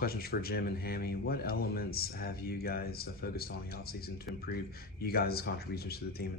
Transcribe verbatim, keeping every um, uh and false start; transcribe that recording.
Questions for Jim and Hammy. What elements have you guys focused on the offseason to improve you guys' contributions to the team?